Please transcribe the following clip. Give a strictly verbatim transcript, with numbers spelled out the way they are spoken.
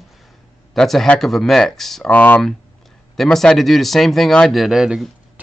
That's a heck of a mix. Um, they must have had to do the same thing I did. They had to